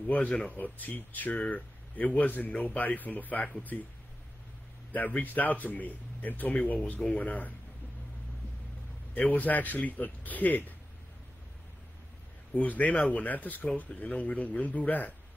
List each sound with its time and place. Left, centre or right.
0.0 s speech: left
4.9 s speech: left
9.1 s speech: left
12.5 s speech: left